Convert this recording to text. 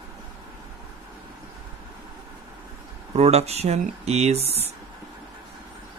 Production is